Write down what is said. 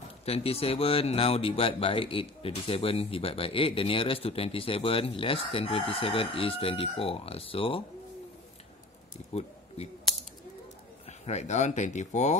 27 now divide by 8. 27 divide by 8. The nearest to 27, less than 27 is 24. Also, we write down 24.